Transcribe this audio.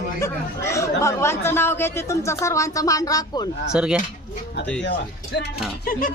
भगवानचं नाव घेते, तुमचा सर्वांचा मान राखून. सर घ्या. हा.